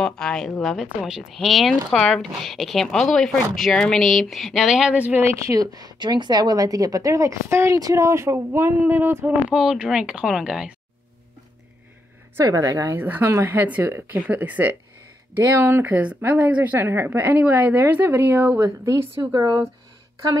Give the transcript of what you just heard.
I love it so much. It's hand carved. It came all the way from Germany. Now they have this really cute drinks that I would like to get, but they're like $32 for one little totem pole drink. Hold on, guys. Sorry about that, guys. I had to completely sit down because my legs are starting to hurt. But anyway, there's a video with these two girls coming.